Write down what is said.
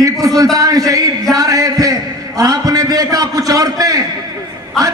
टीपू सुल्तान शहीद जा रहे थे, आपने देखा कुछ औरतें।